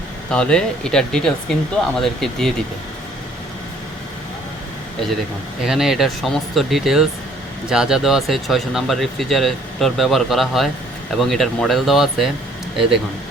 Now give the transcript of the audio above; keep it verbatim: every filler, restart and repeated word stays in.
তাহলে এটার ডিটেলস কিন্তু আমাদেরকে দিয়ে দিবে। এই যে দেখুন, এখানে এটার সমস্ত ডিটেলস যা যা দেওয়া আছে, ছয়শো নাম্বার রেফ্রিজারেটর ব্যবহার করা হয় এবং এটার মডেল দেওয়া আছে। এই দেখুন।